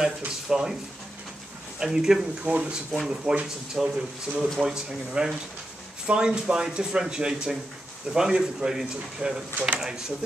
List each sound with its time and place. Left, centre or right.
0.5 s speech: centre
1.8 s speech: centre
2.4 s speech: right